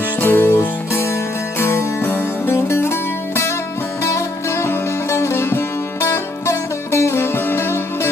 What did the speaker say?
Dost.